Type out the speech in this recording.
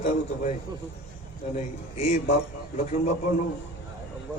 તારું તો ભાઈ. અને એ બાપ લક્ષ્મણ બાપાનું.